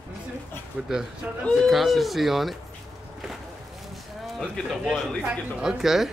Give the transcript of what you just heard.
With the captaincy on it. Let's get the one. At least get the one. Okay.